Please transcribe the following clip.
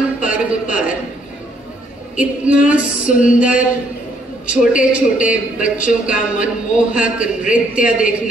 पर्व पर इतना सुंदर छोटे छोटे बच्चों का मनमोहक नृत्य देखने।